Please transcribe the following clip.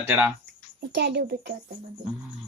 പറ്റടാ. എനിക്ക് ആ രൂപയ്ക്കകത്ത് മതി.